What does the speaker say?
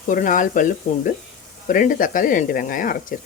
ஒரு 4 பல்லு பூண்டு, ஒரு 2 தக்காளி, 2 வெங்காயம் அரைச்சிருக்கேன்.